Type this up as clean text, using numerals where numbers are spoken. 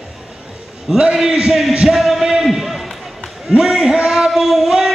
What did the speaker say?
Ladies and gentlemen, we have a winner.